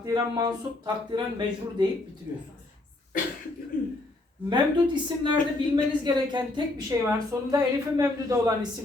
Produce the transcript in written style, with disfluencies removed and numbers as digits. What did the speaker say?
Takdiren mansup, takdiren mecrur deyip bitiriyorsunuz. Memdut isimlerde bilmeniz gereken tek bir şey var. Sonunda elifi memdude olan isim.